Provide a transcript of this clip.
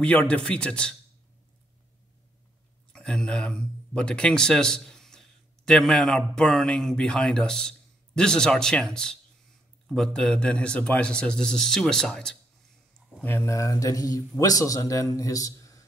We are defeated. And but the king says, their men are burning behind us. This is our chance. But then his advisor says, this is suicide. And then he whistles, and then his